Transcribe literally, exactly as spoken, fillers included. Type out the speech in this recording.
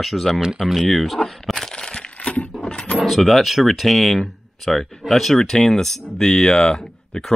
Washers I'm, I'm gonna use. So that should retain, sorry, that should retain this, the, uh, the curl.